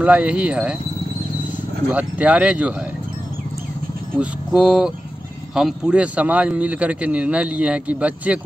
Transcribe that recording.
मामला यही है कि हत्यारे जो है उसको हम पूरे समाज मिल कर के निर्णय लिए हैं कि बच्चे को।